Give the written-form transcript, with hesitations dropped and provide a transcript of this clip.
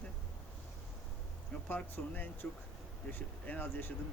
Ya park sorunu en az yaşadığım.